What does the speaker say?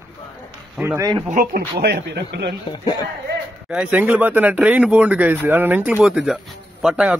Train ಪೋಪುಂಡು ಪೋಯ ಪಿರಕುಲು. Guys, ಎಂಗ್ಲು ಬಾತನ train ಪೋಂಡು guys, ಅಣ್ಣ ಎಂಕ್ಲು ಪೋತುಜ ಪಟ್ಟಂಗ.